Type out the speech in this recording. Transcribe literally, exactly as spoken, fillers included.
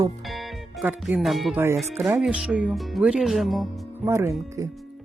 Щоб картина була яскравішою, виріжемо хмаринки.